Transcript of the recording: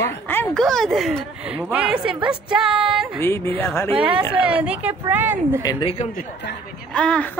I'm good. ¿Cómo va? Here, Sebastian. Sí, mira, My husband, Enrique friend. Enrique, ¿dónde está? Ah,